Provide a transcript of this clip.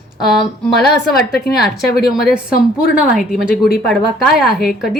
मला असं वाटतं की मी आजच्या व्हिडिओमध्ये संपूर्ण माहिती, म्हणजे गुढीपाडवा काय आहे, कधी